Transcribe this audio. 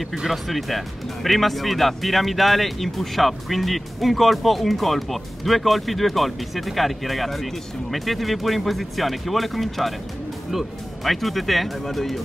È più grosso di te. Dai, prima sfida piramidale in push up, quindi un colpo, un colpo, due colpi, due colpi. Siete carichi, ragazzi? Carichissimo. Mettetevi pure in posizione. Chi vuole cominciare? Lui. Vai tu, Tete? Dai, vado io.